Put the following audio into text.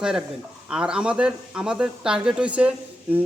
রাখবেন। আর আমাদের টার্গেট হইছে।